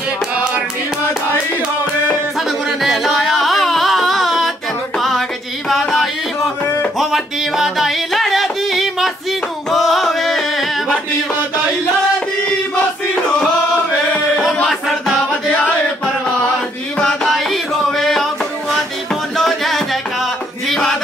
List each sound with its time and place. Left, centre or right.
2.8 s music: centre
5.7 s a sound: centre
6.6 s music: left
7.0 s music: centre
14.3 s music: centre
17.0 s music: centre
19.3 s music: centre